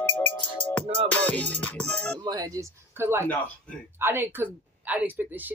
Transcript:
No, bro, it just, cause like no, I didn't expect this shit.